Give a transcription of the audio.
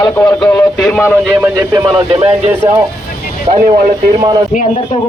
పాలకవర్గంలో తీర్మానం చేయమని చెప్పి మనం డిమాండ్ చేశాం. కానీ వాళ్ళు తీర్మానం మీ అందరితో.